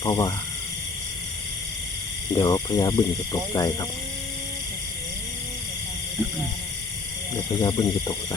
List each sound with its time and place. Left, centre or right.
0.0 s speech: centre
2.3 s speech: centre
7.6 s speech: centre